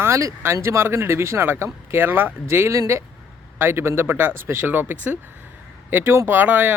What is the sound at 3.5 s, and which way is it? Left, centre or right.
Speech, right.